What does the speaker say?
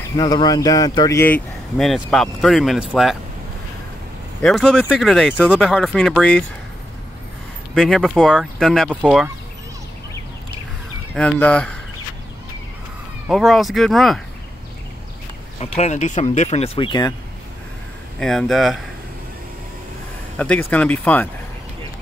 Another run done, 38 minutes, about 30 minutes flat. Air was a little bit thicker today, so a little bit harder for me to breathe. Been here before, done that before. And overall, it's a good run. I'm planning to do something different this weekend, and I think it's going to be fun.